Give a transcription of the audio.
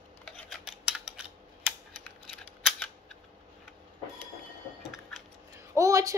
ओ अच्छा।